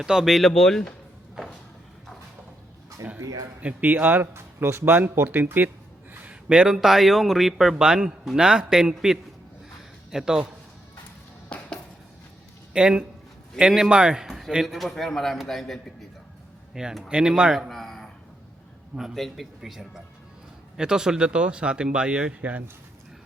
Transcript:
Ito available. NPR. NPR, close van, 14 feet. Meron tayong reaper van na 10 feet. Ito. NMR. So dito boss, pero marami tayong 10 feet dito. Ayan, NMR. Na 10 feet freezer van. Ito sold na to sa ating buyer. Yan.